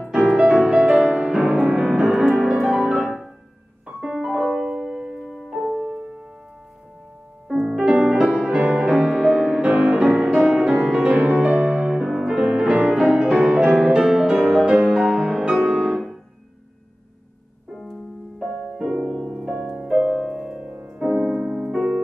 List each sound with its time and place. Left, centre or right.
0.4 s music: centre
3.8 s piano: centre
5.2 s music: centre
7.4 s music: centre
10.0 s music: centre
13.4 s music: right
14.4 s music: centre
14.7 s music: centre
18.8 s music: centre